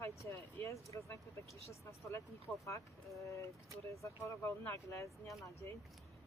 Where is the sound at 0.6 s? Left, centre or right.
Left.